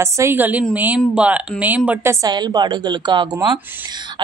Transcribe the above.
தசைகளின் மேம்பட்ட செயல்பாடுகளுக்காகுமா.